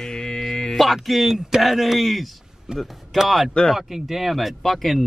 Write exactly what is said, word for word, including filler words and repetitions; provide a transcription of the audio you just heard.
Fucking Denny's! God yeah. fucking damn it. Fucking.